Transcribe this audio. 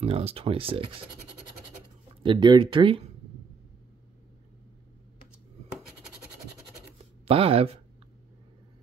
No, it's 26. The dirty 3. 5.